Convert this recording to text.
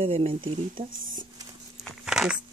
De mentiritas. Es.